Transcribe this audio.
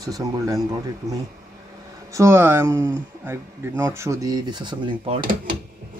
Disassembled and brought it to me. So I did not show the disassembling part.